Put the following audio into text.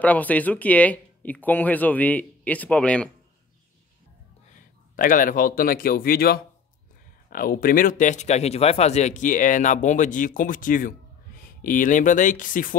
Para vocês o que é e como resolver esse problema. Tá, galera, voltando aqui ao vídeo, ó. O primeiro teste que a gente vai fazer aqui é na bomba de combustível. E lembrando aí que se for